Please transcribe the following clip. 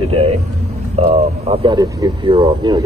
Today, I've got, if you're, you know,